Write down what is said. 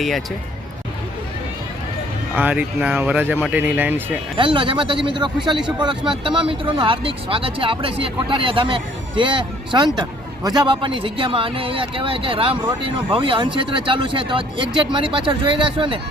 રહ્યા છે. આ રીતના વરાજા માટેની લાઈન છે. હેલો, જય માતાજી મિત્રો, ખુશાલી સુપર તમામ મિત્રોનું હાર્દિક સ્વાગત છે. આપણે છીએ કોઠારિયા ધામે, જે સંત વજા બાપાની જગ્યામાં, અને અહીંયા કહેવાય કે રામ રોટીનું ભવ્ય અન્નક્ષેત્ર ચાલુ છે. તો એક્ઝેક્ટ મારી પાછળ જોઈ રહ્યા છો ને.